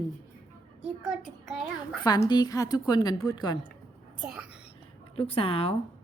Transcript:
이거 줄까요, 엄마? ฝันดีค่ะทุกคนกันพูดก่อน 자. ลูกสาว